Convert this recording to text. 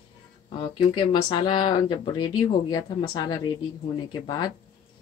और क्योंकि मसाला जब रेडी हो गया था, मसाला रेडी होने के बाद।